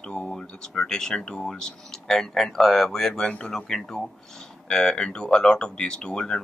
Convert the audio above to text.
Tools, exploitation tools, and we are going to look into a lot of these tools, and